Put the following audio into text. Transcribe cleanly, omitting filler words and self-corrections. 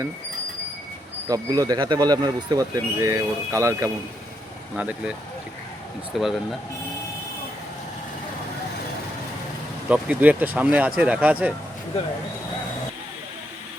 টপগুলো দেখাতে বলে আপনারা বুঝতে পারতেন যে ওর কালার কেমন, না দেখলে ঠিক বুঝতে পারবেন না। টপ কি দু একটা সামনে আছে, রাখা আছে?